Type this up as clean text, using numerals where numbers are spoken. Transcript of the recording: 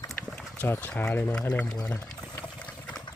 Tso tshav li no hab na npua na.